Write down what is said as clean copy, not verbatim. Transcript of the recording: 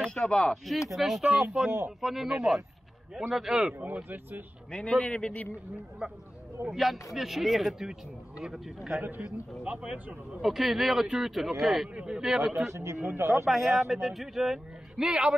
War. Schiedsrichter von den Nummern. 111. 65. Nee, nee, nee, die Ja, der leere Tüten. Leere Tüten, keine Tüten. Okay, leere Tüten, okay. Leere Tüten. Kommt mal her mit den Tüten. Nee, aber.